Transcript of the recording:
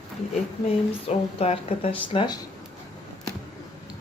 Bir ekmeğimiz oldu arkadaşlar.